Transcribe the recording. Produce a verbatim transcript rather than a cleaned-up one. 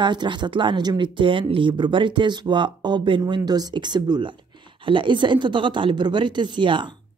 راح تطلع لنا جملتين اللي هي properties و open Windows Explorer. هلا إذا انت ضغطت على properties يا.